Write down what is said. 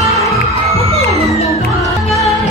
মৰম লগা।